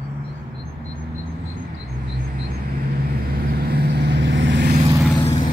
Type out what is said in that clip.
(no speech)